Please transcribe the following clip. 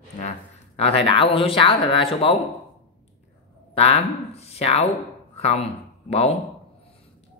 Rồi thầy đảo con số 6 thì ra số 4. 8 6 0 4.